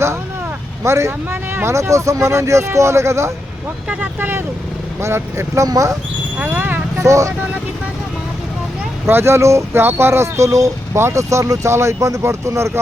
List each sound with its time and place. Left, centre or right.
0.9 s speech: right
3.8 s speech: right
4.9 s speech: right
5.6 s speech: right
6.4 s vehicle: right
7.0 s speech: right
9.0 s speech: right
10.9 s speech: right
11.7 s speech: right